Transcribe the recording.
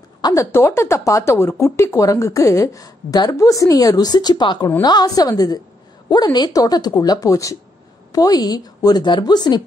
அந்த தோட்டத்தை பார்த்த ஒரு குட்டி குரங்குக்கு தர்பூசணிய ருசிச்சு பார்க்கணும்னு ஆசை வந்தது. உடனே தோட்டத்துக்குள்ள போச்சு. போய் ஒரு தர்பூசணி.